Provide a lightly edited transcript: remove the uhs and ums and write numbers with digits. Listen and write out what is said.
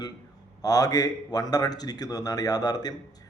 ആകെ വണ്ടറടിച്ചിരിക്കുന്നു എന്നാണ് യാഥാർത്ഥ്യം.